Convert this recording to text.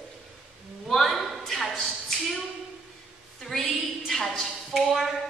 1, touch 2, 3, touch 4.